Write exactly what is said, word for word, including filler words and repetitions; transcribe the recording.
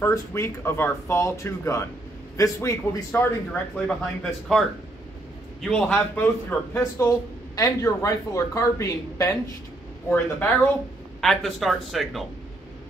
First week of our fall two gun. This week we'll be starting directly behind this cart. You will have both your pistol and your rifle or carbine benched or in the barrel at the start signal.